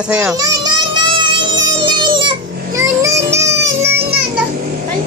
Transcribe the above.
Sayang.